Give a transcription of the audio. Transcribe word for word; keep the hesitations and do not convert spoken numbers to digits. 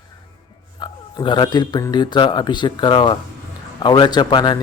घरातील पिंडीचा अभिषेक करावा. आवळ्याच्या पानाने.